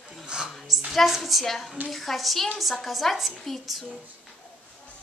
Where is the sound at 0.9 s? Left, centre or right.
Centre.